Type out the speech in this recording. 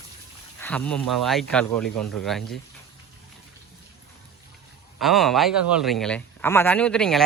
அம்மம்மா வாய்க்கால் கோழி கொண்டிருக்கிறாஞ்சி. ஆமாம், வாய்க்கால் கோல்றீங்களே. ஆமாம், தண்ணி ஊற்றுறீங்களே.